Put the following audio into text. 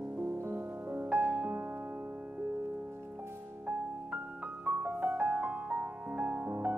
(no speech)